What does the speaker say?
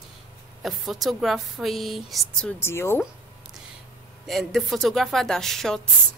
A photography studio, and the photographer that shot